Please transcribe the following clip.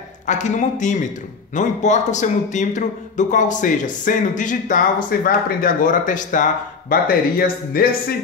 Aqui no multímetro. Não importa o seu multímetro do qual seja, sendo digital, você vai aprender agora a testar baterias nesse